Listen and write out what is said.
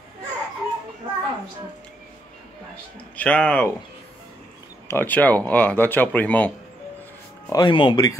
Tchau. Ó, tchau. Ó, dá tchau pro irmão. Ó o irmão brincando.